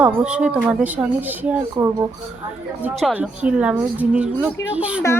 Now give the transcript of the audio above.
অবশ্যই তোমাদের সঙ্গে শেয়ার করব যে চলো কিনলাম। জিনিসগুলো কি।